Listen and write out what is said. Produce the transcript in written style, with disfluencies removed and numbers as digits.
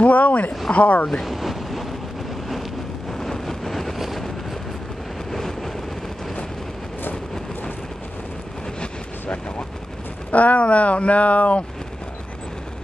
Blowing it hard. Second one? I don't know, no.